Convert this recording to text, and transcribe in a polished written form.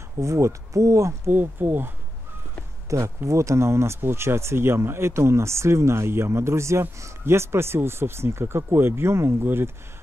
Вот, Так, вот она у нас получается яма. Это у нас сливная яма, друзья. Я спросил у собственника, какой объем. Он говорит,